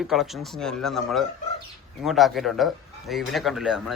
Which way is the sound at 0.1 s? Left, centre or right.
Centre.